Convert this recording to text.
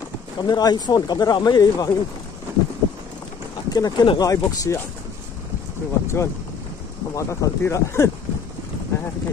Camera hi phone camera mai ei wangin a ken a ngai bawk sia, chuan chuan amah ka khalh tir a.